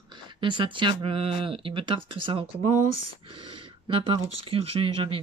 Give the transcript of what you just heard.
Insatiable, il me tarde que ça recommence. La part obscure, je n'ai jamais